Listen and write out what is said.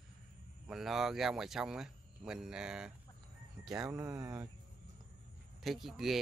Mình lo ra ngoài sông á, mình cháu nó thấy chiếc ghe.